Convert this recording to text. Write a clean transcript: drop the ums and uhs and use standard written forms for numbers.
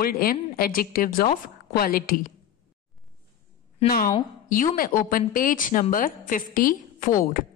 In adjectives of quality. Now you may open page number 54.